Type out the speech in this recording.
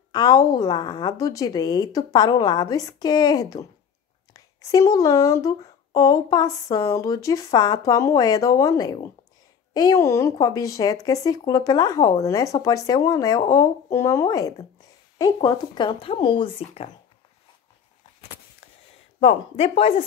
ao lado direito para o lado esquerdo, simulando ou passando de fato a moeda ou o anel em um único objeto que circula pela roda, né? Só pode ser um anel ou uma moeda, enquanto canta a música. Bom, depois.